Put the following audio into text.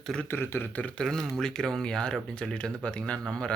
திரு திரு திரு திரு திருன்னு முழிக்கிறவங்க யார் அப்படின்னு சொல்லிட்டு வந்து பார்த்தீங்கன்னா நம்ம.